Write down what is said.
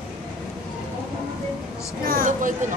どこ行くの？